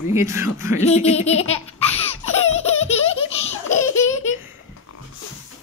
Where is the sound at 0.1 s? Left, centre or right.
Centre.